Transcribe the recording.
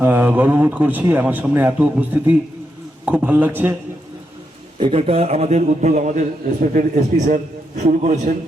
গর্ববোধ করছি, আমার সামনে এত উপস্থিতি, খুব ভালো লাগছে। এটা একটা আমাদের উদ্যোগ, আমাদের respected SP sir শুরু করেছেন।